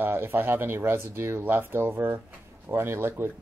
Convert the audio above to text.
If I have any residue left over or any liquid